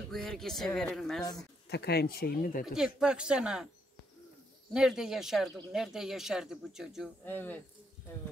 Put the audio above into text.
Bu herkese verilmez. Takayım şeyimi de dur. Bir tek baksana. Nerede yaşardık, nerede yaşardı bu çocuk? Evet.